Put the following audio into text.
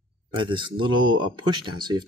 by this little push down. So you have